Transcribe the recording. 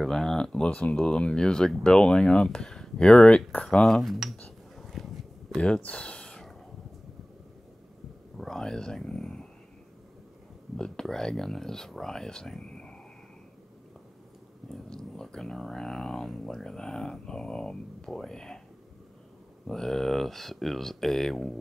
At that. Listen to the music building up. Here it comes. It's rising. The dragon is rising. He's looking around. Look at that. Oh boy. This is a